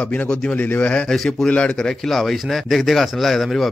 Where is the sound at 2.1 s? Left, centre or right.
Centre.